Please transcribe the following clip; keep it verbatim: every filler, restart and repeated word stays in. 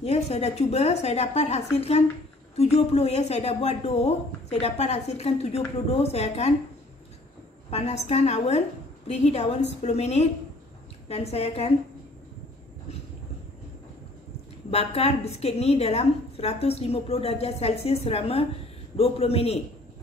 Ya, saya dah cuba, saya dapat hasilkan tujuh puluh ya. Saya dah buat dough, saya dapat hasilkan tujuh puluh dough. Saya akan panaskan oven, preheat oven sepuluh minit dan saya akan bakar biskut ni dalam seratus lima puluh darjah Celsius selama dua puluh minit.